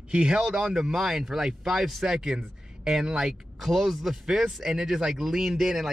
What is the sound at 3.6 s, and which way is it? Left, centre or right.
Speech, centre.